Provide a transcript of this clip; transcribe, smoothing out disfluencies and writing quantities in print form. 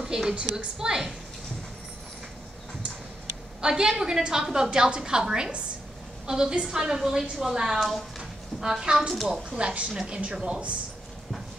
Complicated to explain. Again, we're going to talk about delta coverings, although this time I'm willing to allow a countable collection of intervals.